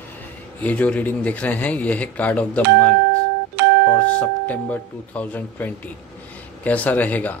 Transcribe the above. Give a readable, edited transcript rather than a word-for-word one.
ये जो रीडिंग देख रहे हैं ये है card of the month for September 2020। कैसा रहेगा?